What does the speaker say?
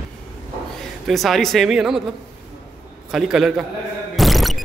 तो ये सारी सेम ही है ना, मतलब खाली कलर का।